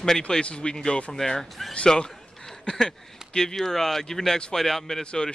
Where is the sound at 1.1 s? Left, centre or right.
Centre.